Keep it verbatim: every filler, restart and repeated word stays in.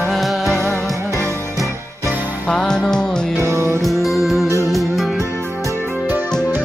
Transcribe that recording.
あの夜。